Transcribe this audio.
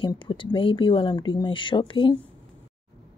Can put baby while I'm doing my shopping.